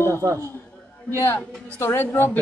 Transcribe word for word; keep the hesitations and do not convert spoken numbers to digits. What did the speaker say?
Θα φας. Yeah, στο Red Robin.